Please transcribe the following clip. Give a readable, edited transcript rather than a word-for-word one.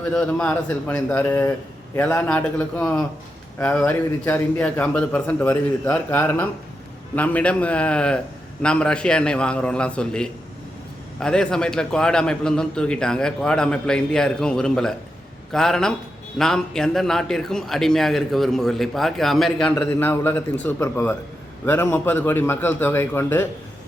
விதவிதமாக அரசியல் பண்ணியிருந்தார். எல்லா நாடுகளுக்கும் வரி விதித்தார். இந்தியாவுக்கு 50% வரி விதித்தார். காரணம், நம்மிடம் நாம் ரஷ்யா எண்ணெய் வாங்குகிறோம்லாம் சொல்லி. அதே சமயத்தில் குவாட் அமைப்புலேருந்தும் தூக்கிட்டாங்க. குவாட் அமைப்பில் இந்தியா இருக்கும் விரும்பலை. காரணம், நாம் எந்த நாட்டிற்கும் அடிமையாக இருக்க விரும்பவில்லை. அமெரிக்கான்றது என்ன, உலகத்தின் சூப்பர் பவர். வெறும் 30 கோடி மக்கள் தொகை கொண்டு.